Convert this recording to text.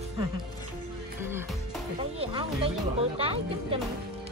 Cái gì không? Cái gì bộ trái chấm chùm.